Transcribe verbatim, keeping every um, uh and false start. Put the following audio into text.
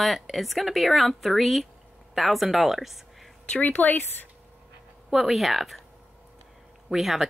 It's gonna be around three thousand dollars to replace what we have. We have a